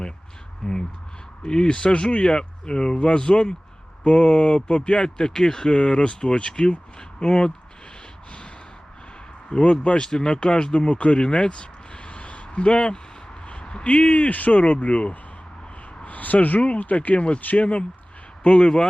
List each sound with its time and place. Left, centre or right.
0.6 s speech: centre
1.5 s speech: left
4.0 s speech: left
9.5 s speech: left
12.0 s a sound: left
13.8 s speech: left
14.3 s speech: left
14.6 s speech: left
16.0 s speech: left
17.2 s speech: left